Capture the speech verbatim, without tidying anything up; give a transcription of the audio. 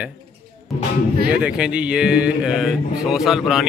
ये देखें जी, ये सौ साल पुरानी।